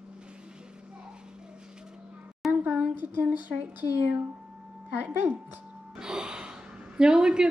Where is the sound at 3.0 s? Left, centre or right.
Right.